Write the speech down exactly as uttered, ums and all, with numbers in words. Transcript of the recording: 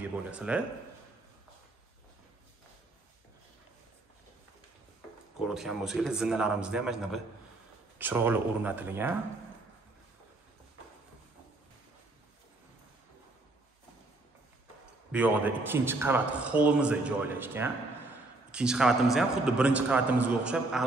Bo'lasizlar. Ko'rayotgan bo'lsanglar, zinalarimizda ham mana shunaqa chiroyli o'rnatilgan. Bu yoqda ikkinchi qavat holimiz joylashgan. Ikkinchi qavatimiz ham xuddi birinchi qavatimizga o'xshab.